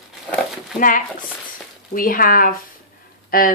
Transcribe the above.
Next, we have